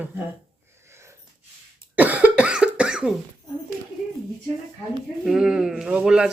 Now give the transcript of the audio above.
হ্যাঁ। আমি তো বিছানা খালি খালি। ও বললো।